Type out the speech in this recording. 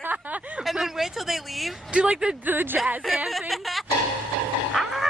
And then wait till they leave. Do like the jazz hand thing.